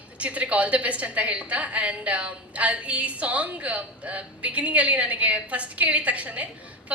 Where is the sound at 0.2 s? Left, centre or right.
Right.